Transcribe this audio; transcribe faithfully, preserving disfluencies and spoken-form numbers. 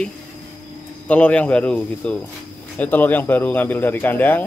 Telur yang baru gitu. Ini telur yang baru ngambil dari kandang.